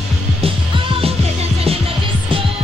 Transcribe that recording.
Oh, they're dancing in the disco.